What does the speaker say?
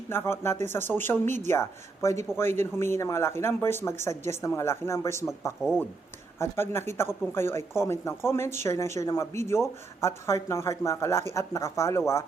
Na account natin sa social media. Pwede po kayo din humingi ng mga lucky numbers, mag-suggest ng mga lucky numbers, magpa-code. At pag nakita ko po kayo ay comment ng comment, share ng share ng mga video, at heart ng heart mga kalaki, at nakafollow.